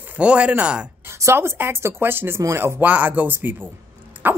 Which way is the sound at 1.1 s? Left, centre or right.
Right.